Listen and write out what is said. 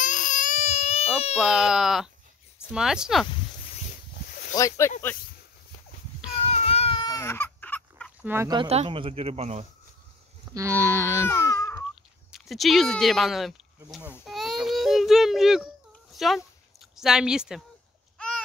Опа! Смачно? Ой, ой, ой. Смакота. Одну ми задерибанили. Це чию задерибанили? Любомиру. Димчик. Все, сідаємо їсти.